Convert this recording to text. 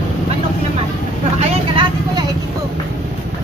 Manok naman. Ayan, kalahati kuya, 82.